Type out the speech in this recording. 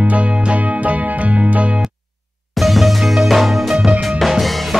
(no speech)